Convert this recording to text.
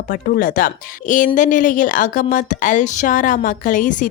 பட்டுள்ளது. இந்த நிலையில் அகமத் அல் ஷாரா மக்களை